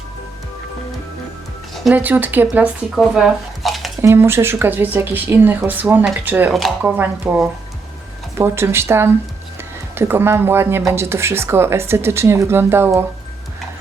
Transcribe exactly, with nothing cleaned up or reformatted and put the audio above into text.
Leciutkie, plastikowe. Nie muszę szukać, wiecie, jakichś innych osłonek czy opakowań po, po czymś tam. Tylko mam ładnie, będzie to wszystko estetycznie wyglądało.